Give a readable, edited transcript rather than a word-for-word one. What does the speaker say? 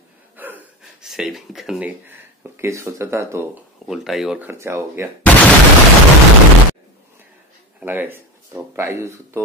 Saving करने के सोचा था तो उल्टा ही और खर्चा हो गया, है ना गाइस। तो प्राइस तो।